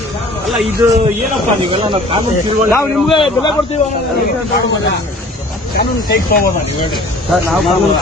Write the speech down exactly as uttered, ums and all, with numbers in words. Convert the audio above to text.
ಅಲ್ಲ, ಇದು ಏನಪ್ಪ ನೀವೆಲ್ಲ ನಾವು ಕಾನೂನು ತಿಳುವಳಿಕೆ ನಾವು ನಿಮ್ಗೆ ಬೆಲೆ ಕೊಡ್ತೀವಿ. ಕಾನೂನು ಕೈಗೆ ಹೋಗೋದ ನೀವು ಹೇಳ್ರಿ.